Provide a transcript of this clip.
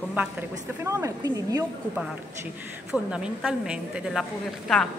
Combattere questo fenomeno e quindi di occuparci fondamentalmente della povertà.